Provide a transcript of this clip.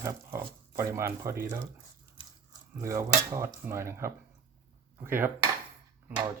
ครับพอปริมาณพอดีแล้ว เหลือไว้ทอดหน่อยนึงครับ โอเคครับ เรา